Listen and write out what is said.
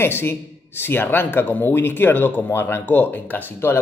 Messi, si arranca como wing izquierdo, como arrancó en casi toda la